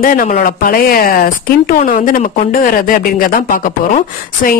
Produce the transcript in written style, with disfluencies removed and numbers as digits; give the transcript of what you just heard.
நம்மளோட பழைய ஸ்கின் டோனை வந்து நம்ம கொண்டு வர்றது அப்படிங்கறதான் பார்க்க போறோம். ஸோ.